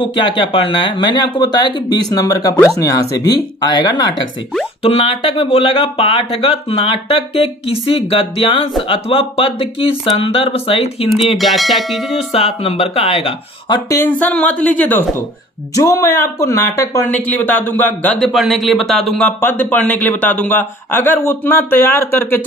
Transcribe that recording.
क्या क्या पढ़ना है। मैंने आपको बताया कि 20 नंबर का प्रश्न यहां से भी आएगा नाटक से। तो नाटक में बोलेगा पाठगत नाटक के किसी गद्यांश अथवा पद्य की संदर्भ सहित हिंदी में व्याख्या कीजिए, जो 7 नंबर का आएगा। और टेंशन मत लीजिए दोस्तों, जो मैं आपको नाटक पढ़ने के लिए बता दूंगा, गद्य पढ़ने के लिए बता दूंगा, पद्य पढ़ने के लिए बता दूंगा, अगर उतना तैयार करके।